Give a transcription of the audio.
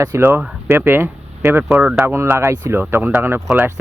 ছিল পেঁপে, পেঁপের পর ড্রাগন লাগাইছিল, তখন ড্রাগনের ফল আসছে।